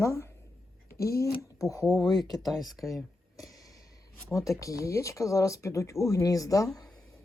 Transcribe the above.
І пухової китайської. Отакі яєчка зараз підуть у гнізда.